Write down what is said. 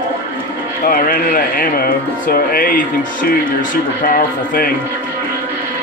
Oh, I ran out of ammo. So A, you can shoot your super powerful thing.